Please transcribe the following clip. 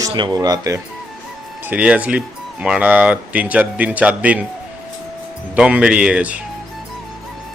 নেবো রাতে। সিরিয়াসলি মারা 3-4 দিন 4 দিন দম বেরিয়ে গেছে।